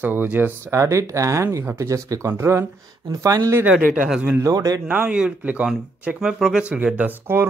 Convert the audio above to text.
So just add it and you have to just click on run, and finally the data has been loaded. Now you will click on check my progress, you'll get the score.